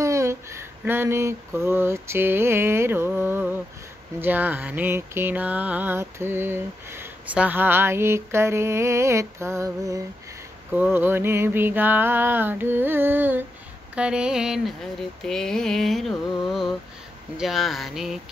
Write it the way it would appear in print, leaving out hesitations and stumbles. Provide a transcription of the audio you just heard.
चरणन को चेरो। जानकीनाथ सहाय करे तब कौन बिगाड़ करे नर तेरो। जानकी।